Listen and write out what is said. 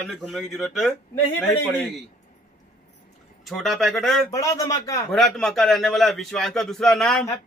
में घूमने की जरूरत नहीं पड़ेगी। छोटा पैकेट बड़ा धमाका, बड़ा धमाका रहने वाला है। विश्वास का दूसरा नाम।